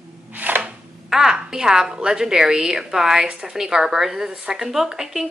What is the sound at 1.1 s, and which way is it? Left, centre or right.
A woman's voice, right.